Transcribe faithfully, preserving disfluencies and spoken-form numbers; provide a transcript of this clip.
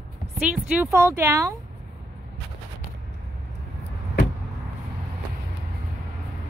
Seats do fold down.